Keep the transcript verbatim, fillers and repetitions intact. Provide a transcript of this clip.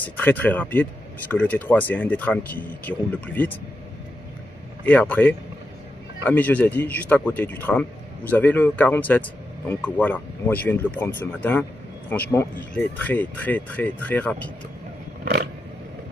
C'est très très rapide, puisque le T trois c'est un des trams qui, qui roule le plus vite. Et après, à Mezieuzadi, juste à côté du tram, vous avez le quarante-sept. Donc voilà, moi je viens de le prendre ce matin. Franchement, il est très très très très rapide.